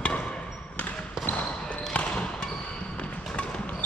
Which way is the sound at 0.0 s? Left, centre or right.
Left.